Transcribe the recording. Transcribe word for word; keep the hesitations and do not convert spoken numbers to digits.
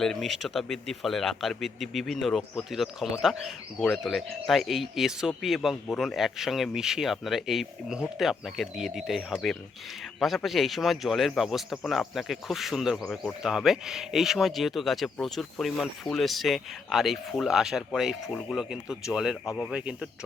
ফলের মিষ্টতা বৃদ্ধি, ফলের আকার বৃদ্ধি, বিভিন্ন রোগ প্রতিরোধ ক্ষমতা গড়ে তোলে। তাই এই এসওপি এবং বোরন একসঙ্গে মিশিয়ে আপনারা এই মুহূর্তে আপনাকে দিয়ে দিতেই হবে। পাশাপাশি এই সময় জলের ব্যবস্থাপনা আপনাকে খুব সুন্দরভাবে করতে হবে। এই সময় যেহেতু গাছে প্রচুর পরিমাণ ফুল এসছে, আর এই ফুল আসার পরে এই ফুলগুলো কিন্তু জলের অভাবে কিন্তু।